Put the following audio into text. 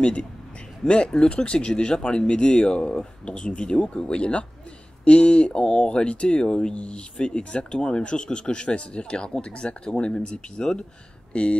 Médée. Mais le truc, c'est que j'ai déjà parlé de Médée dans une vidéo que vous voyez là, et en réalité, il fait exactement la même chose que ce que je fais, c'est-à-dire qu'il raconte exactement les mêmes épisodes, et